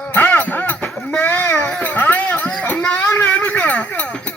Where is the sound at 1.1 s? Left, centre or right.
Left.